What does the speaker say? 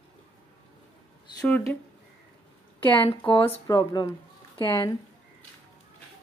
Should can cause problem, can.